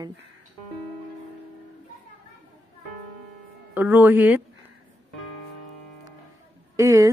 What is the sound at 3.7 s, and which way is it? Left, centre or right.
Speech, centre.